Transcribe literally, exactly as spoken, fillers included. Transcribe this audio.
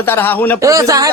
તારા હાહુને એ સાહેબ.